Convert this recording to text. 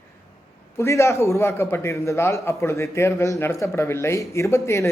புதிதாக உருவாக்கப்பட்டிருந்ததால் அப்பொழுது தேர்தல் நடத்தப்படவில்லை. 27.